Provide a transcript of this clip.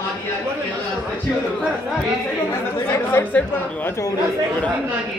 ಆದಿಯಾಗಿ ಎಲ್ಲ ಸಚಿವರು.